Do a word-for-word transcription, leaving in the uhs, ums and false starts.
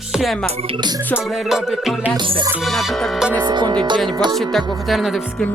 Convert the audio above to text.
Siema, ciągle robię kolację. Na bitach godzinę, sekundy, dzień. Właśnie tak bohater nade wszystkim.